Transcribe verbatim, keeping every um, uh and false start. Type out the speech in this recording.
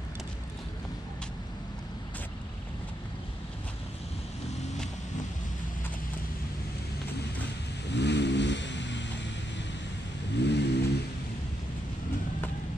(no speech)